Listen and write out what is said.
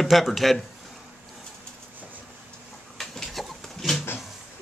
Pepper, Ted.